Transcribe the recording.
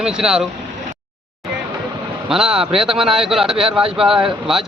నియమించినారు. మన ప్రియతమ నాయకులు అటల్ బిహారీ వాజ్పేయి.